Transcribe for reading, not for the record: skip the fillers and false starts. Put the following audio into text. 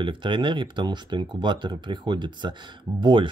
Электроэнергии, потому что инкубатору приходится больше.